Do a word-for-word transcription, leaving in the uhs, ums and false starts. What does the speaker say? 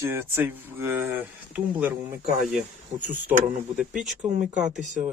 Цей е, тумблер вмикає, у цю сторону буде пічка вмикатися.